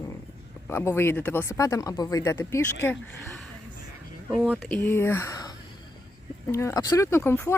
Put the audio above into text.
Або ви їдете велосипедом, або ви йдете пішки. От, і абсолютно комфортно.